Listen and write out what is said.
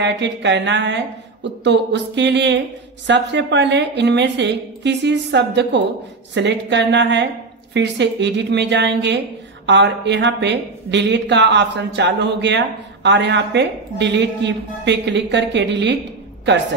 Edit करना है तो उसके लिए सबसे पहले इनमें से किसी शब्द को सिलेक्ट करना है, फिर से एडिट में जाएंगे और यहाँ पे डिलीट का ऑप्शन चालू हो गया और यहाँ पे डिलीट की पे क्लिक करके डिलीट कर सकते।